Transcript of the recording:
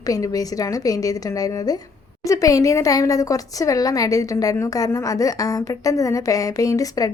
Paint ഉപയോഗിച്ചിട്ടാണ് paint ചെയ്തിട്ടുണ്ടായിരുന്നത്. ഇത് പെയിൻറ്റ് ചെയ്യുന്ന ടൈമിൽ അത് കുറച്ച് വെള്ളം ആഡ് ചെയ്തിട്ടുണ്ടായിരുന്നു. കാരണം അത് പെട്ടെന്ന് തന്നെ പെയിൻറ്റ് സ്പ്രെഡ്.